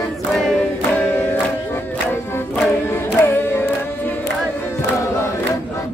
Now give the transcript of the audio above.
Way, hey, way, hey, up she rises.